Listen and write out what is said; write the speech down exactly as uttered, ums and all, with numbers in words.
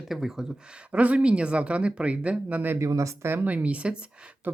Виходу. Розуміння завтра не прийде, на небі у нас темно і місяць.